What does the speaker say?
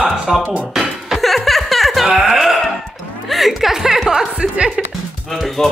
Sapun. Kakav je osjećaj?